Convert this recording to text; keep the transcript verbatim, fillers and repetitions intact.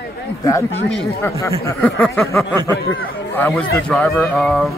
That'd be me. I was the driver of.